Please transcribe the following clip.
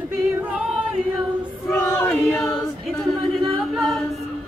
Be royals, royals, it's a run in our blood.